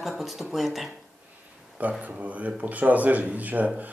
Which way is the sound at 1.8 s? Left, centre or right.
Right.